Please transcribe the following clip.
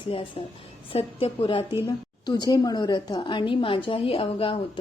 असल्यास सत्यपुरातील तुझे मनोरथ आणि माझ्याही अवघा होत.